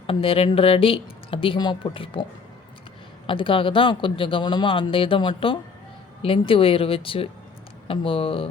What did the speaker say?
அந்த 2.5 அடி அதிகமாக போட்டிருப்போம். அதுக்காக தான் கொஞ்சம் கவனமாக அந்த இதை மட்டும் லென்த்து ஒயர் வச்சு நம்ம.